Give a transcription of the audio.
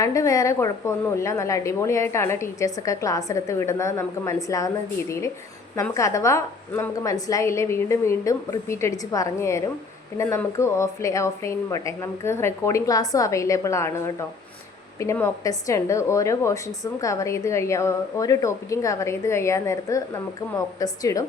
അല്ലാണ്ട് വേറെ കുഴപ്പമൊന്നുമില്ല. നല്ല അടിപൊളിയായിട്ടാണ് ടീച്ചേഴ്സൊക്കെ ക്ലാസ് എടുത്ത് വിടുന്നത്. നമുക്ക് മനസ്സിലാകുന്ന രീതിയിൽ. നമുക്ക് അഥവാ നമുക്ക് മനസ്സിലായില്ലേ, വീണ്ടും വീണ്ടും റിപ്പീറ്റ് അടിച്ച് പറഞ്ഞു തരും. പിന്നെ നമുക്ക് ഓഫ്ലൈൻ പോട്ടെ, നമുക്ക് റെക്കോർഡിംഗ് ക്ലാസ്സും അവൈലബിൾ ആണ് കേട്ടോ. പിന്നെ മോക്ക് ടെസ്റ്റ് ഉണ്ട്. ഓരോ പോർഷൻസും കവർ ചെയ്ത് കഴിയാൻ, ഓരോ ടോപ്പിക്കും കവർ ചെയ്ത് കഴിയാൻ നേരത്ത് നമുക്ക് മോക്ക് ടെസ്റ്റ് ഇടും.